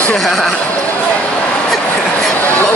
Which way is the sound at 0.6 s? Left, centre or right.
Left.